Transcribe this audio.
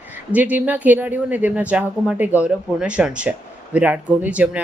જે ટીમના ખેલાડીઓ અને તેમના ચાહકો માટે ગૌરવપૂર્ણ ક્ષણ છે. વિરાટ કોહલી, જેમણે